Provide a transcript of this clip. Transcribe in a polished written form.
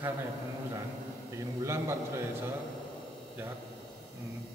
칸의 박물관, 여기는 울란바토르에서 약